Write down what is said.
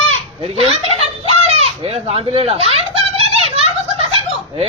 ఎడికి? ఏ సాంపిలేడా? ఏ.